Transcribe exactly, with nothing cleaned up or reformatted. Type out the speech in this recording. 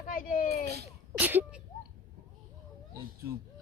চুপ।